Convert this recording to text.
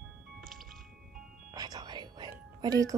Oh my god, where it went? Where did it go?